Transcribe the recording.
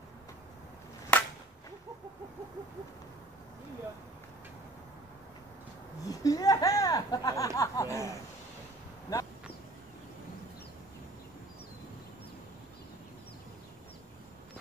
See ya. Yeah! Oh, gosh.